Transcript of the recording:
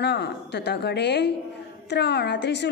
તો તગડે 3. આ ત્રિશુલ.